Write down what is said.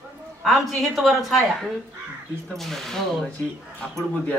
आमची हितवरच हाया. तीच तर म्हणायचं. हो. कोणाची आपण बुद्धी.